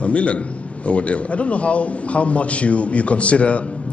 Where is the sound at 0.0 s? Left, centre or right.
Left.